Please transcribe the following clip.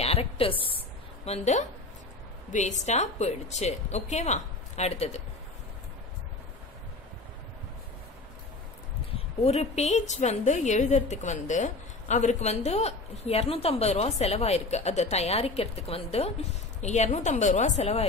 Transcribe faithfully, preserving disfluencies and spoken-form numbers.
Characters வந்து வேஸ்டா போயிடுச்சு. ஓகேவா? அடுத்தது ஒரு பேஜ் வந்து எழுதுறதுக்கு வந்து அவருக்கு வந்து இரநூத்தம்பது ரூபா செலவாயிருக்கு. அதை தயாரிக்கிறதுக்கு வந்து இரநூத்தம்பது ரூபா செலவாயிருக்கு.